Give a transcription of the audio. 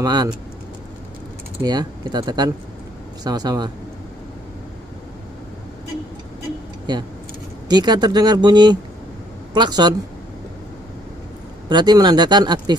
Ini ya, kita tekan bersama-sama. Ya. Jika terdengar bunyi klakson, berarti menandakan aktif.